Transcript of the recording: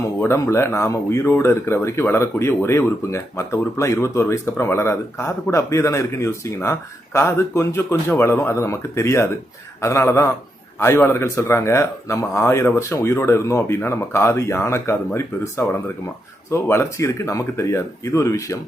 உடம்புல நாம உயிரோடு இருக்கிற வரைக்கும் வளரக்கூடிய ஒரே உறுப்புங்க. மற்ற உறுப்புலாம் 21 வயசுக்கு அப்புறம் வளராது. காது கூட அப்படியே தானே இருக்குன்னு யோசிச்சிங்கன்னா காது கொஞ்சம் கொஞ்சம் வளரும், அது நமக்கு தெரியாது. அதனாலதான் ஆய்வாளர்கள் சொல்றாங்க, நம்ம 1000 வருஷம் உயிரோட இருந்தோம் அப்படின்னா நம்ம காது யானை காது மாதிரி பெருசா வளர்ந்துருக்குமா. ஸோ வளர்ச்சி இருக்கு, நமக்கு தெரியாது. இது ஒரு விஷயம்.